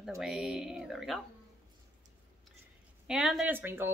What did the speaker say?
The way, there we go. And there's Ringo.